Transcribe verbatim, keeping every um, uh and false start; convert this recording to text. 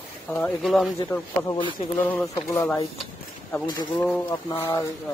এগুলো আমি যেটার কথা বলেছি এগুলো হলো সবগুলো লাইট, এবং যেগুলো আপনার।